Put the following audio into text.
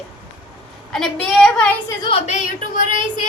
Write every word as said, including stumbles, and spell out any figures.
અને બે ભાઈ છે, જો બે યુટ્યુબર છે.